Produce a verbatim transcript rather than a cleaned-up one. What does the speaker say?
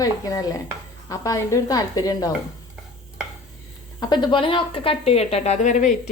കഴിക്കണല്ലേ, അപ്പം അതിന്റെ ഒരു താല്പര്യം ഉണ്ടാവും. അപ്പം ഇതുപോലെ ഞാൻ ഒക്കെ കട്ട് ചെയ്യട്ടെ, അതുവരെ വെയിറ്റ്.